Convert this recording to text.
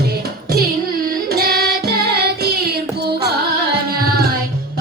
ഖിന്നത തീർക്കുവാനായി.